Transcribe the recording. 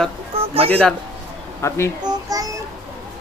मजेदार बातमी.